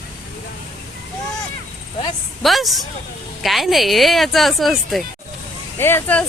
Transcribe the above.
बस, काय नाही. हे याचं असं असतंय, हे याचं.